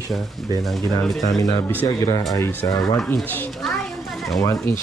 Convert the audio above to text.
Siya. Then ang ginamit namin na bisagra ay sa 1 inch. Yung 1 inch.